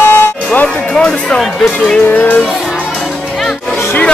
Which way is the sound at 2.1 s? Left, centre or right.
Left.